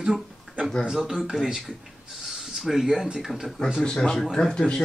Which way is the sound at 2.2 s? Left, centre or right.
Centre.